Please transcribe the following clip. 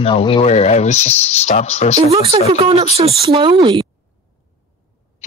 No, we were. I was just stopped for a second. It looks like we're going up so slowly.